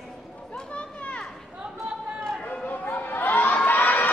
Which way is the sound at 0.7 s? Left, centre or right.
Left.